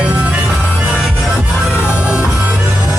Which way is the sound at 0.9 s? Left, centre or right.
Centre.